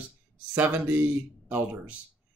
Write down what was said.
70 elders.